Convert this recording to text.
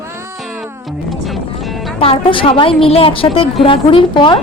তারপর সবাই মিলে একসাথে ঘোরাঘুরির পর।